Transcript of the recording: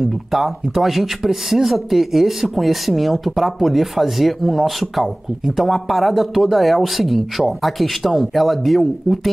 Tá? Então a gente precisa ter esse conhecimento para poder fazer o nosso cálculo. Então a parada toda é o seguinte, ó, a questão ela deu o